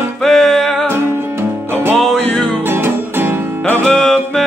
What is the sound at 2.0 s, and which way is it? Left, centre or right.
Music, centre.